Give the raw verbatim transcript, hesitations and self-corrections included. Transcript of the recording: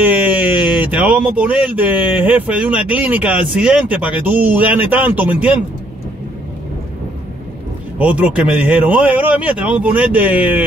Te vamos a poner de jefe de una clínica de accidente para que tú ganes tanto, ¿me entiendes? Otros que me dijeron, oye, bro, mira, te vamos a poner de